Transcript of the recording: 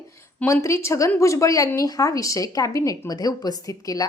मंत्री छगन भुजबळ यांनी हा विषय कॅबिनेटमध्ये उपस्थित केला.